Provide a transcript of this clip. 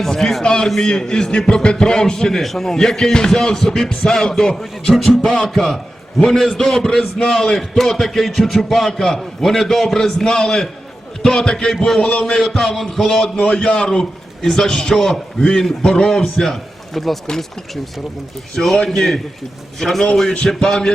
Армії із Дніпропетровщини, який взяв собі псевдо Чучупака. Вони добре знали, хто такий Чучупака. Вони добре знали, хто такий був головний отаман Холодного Яру і за що він боровся. Будь ласка, не скупчуємося, робимо прохід. Сьогодні, вшановуючи пам'ять.